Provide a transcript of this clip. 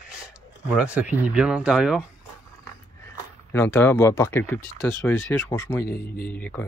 Voilà, ça finit bien l'intérieur. L'intérieur, bon, à part quelques petites taches sur les sièges, franchement, il est quand même.